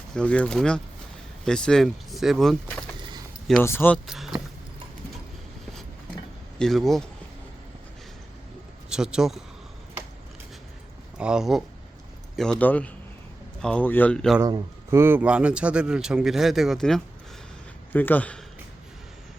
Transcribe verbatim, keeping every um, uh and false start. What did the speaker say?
여기에 보면 에스엠 세븐 여섯, 일곱, 저쪽 아홉, 여덟, 아홉, 열, 열하나, 그 많은 차들을 정비를 해야 되거든요. 그러니까.